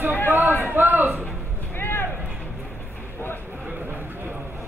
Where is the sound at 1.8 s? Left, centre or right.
Left.